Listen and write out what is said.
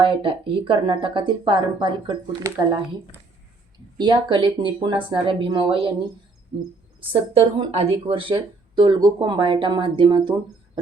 ही कर्नाटकातील पारंपरिक कठपुतळी कला आहे. या कलेत निपुण असणाऱ्या भीमव्वा यांनी 70हून अधिक वर्ष तेलुगू कोंबायटा माध्यमातून.